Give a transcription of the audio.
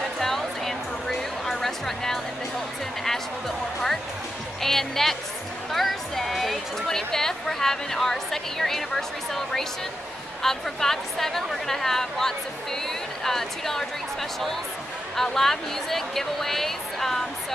Hotels and Peru, our restaurant down at the Hilton Asheville Biltmore Park. And next Thursday, the 25th, we're having our second year anniversary celebration. From 5 to 7, we're going to have lots of food, $2 drink specials, live music, giveaways. So